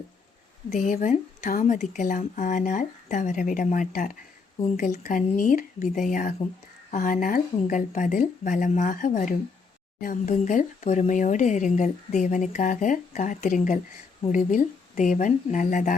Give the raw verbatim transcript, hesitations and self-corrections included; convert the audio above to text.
தேவன் தாமதிக்கலாம், ஆனால் தவறவிட மாட்டார். உங்கள் கண்ணீர் விதையாகும், ஆனால் உங்கள் பதில் பலமாக வரும். நம்புங்கள், பொறுமையோடு இருங்கள், தேவனுக்காக காத்திருங்கள். முடிவில் தேவன் நல்லதாக.